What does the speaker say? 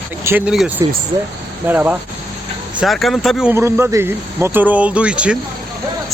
Kendimi göstereyim size. Merhaba. Serkan'ın tabii umurunda değil. Motoru olduğu için.